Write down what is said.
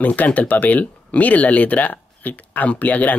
Me encanta el papel. Miren la letra amplia, grande.